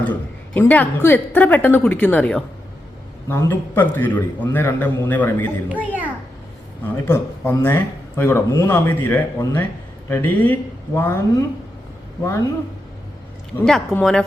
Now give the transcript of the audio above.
എന്റെ അക്കു എത്ര പെട്ടെന്ന് കുടിക്കുന്നറിയോ? നന്ദുപ്പ തീരുപടി. 1 2 3 പറയുമ്പോൾ തീരുന്നു. ആ, ഇപ്പൊ 1 നോക്കിക്കോട്ടോ, 3 ആകുമ്പോൾ തീരുവേ. 1 റെഡി 1 1. എന്റെ അക്കുമോനെ.